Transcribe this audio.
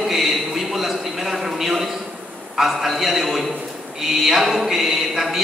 Que tuvimos las primeras reuniones hasta el día de hoy. Y algo que también